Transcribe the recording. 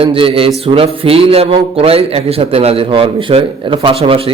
যে এই সূরা ফিল এবং কুরাইশ একই সাথে নাজিল হওয়ার বিষয়, এটা পাশাপাশি।